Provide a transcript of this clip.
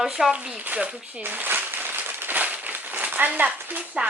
เราชอบบีบเกือบทุกชิ้น อันดับที่